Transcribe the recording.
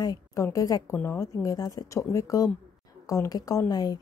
Còn cái gạch của nó thì người ta sẽ trộn với cơm. Còn cái con này.